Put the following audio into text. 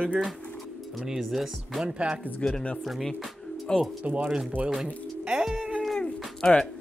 Sugar. I'm gonna use this. One pack is good enough for me. Oh, the water's boiling. Hey! All right.